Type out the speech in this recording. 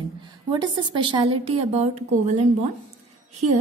What is the speciality about covalent bond? Here